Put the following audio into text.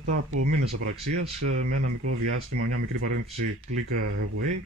Μετά από μήνες απραξίας, με ένα μικρό διάστημα, μια μικρή παρένθεση click away.